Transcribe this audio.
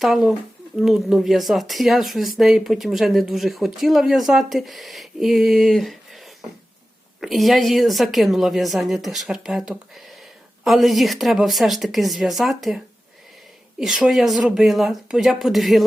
Стало нудно в'язати. Я щось з неї потім вже не дуже хотіла в'язати, і я її закинула в'язання тих шкарпеток. Але їх треба все ж таки зв'язати. І що я зробила? Я подивилася.